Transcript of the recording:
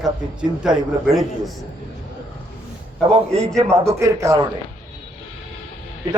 চিন্তা এগুলো বেড়ে গিয়েছে। এবং এই যে মাদকের কারণে এটা।